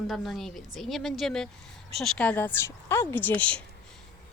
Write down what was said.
Do niej więcej. Nie będziemy przeszkadzać, a gdzieś.